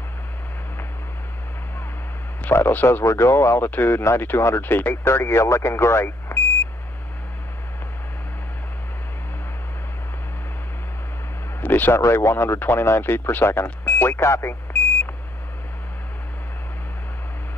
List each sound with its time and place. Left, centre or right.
2.5 s speech: left
11.6 s a sound: left
12.0 s speech: left